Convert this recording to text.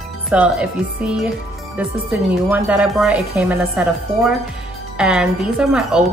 So if you see, this is the new one that I brought. It came in a set of 4, and these are my old